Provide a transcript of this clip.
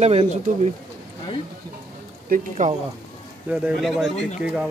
बहन तू भी टिक्की खाओगा? ये देख लो भाई, टिक्की का।